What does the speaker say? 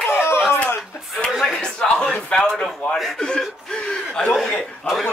It was like a solid fountain of water. I don't, okay.